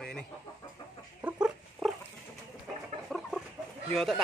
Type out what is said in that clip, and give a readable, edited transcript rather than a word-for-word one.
Anai. Yua tơ.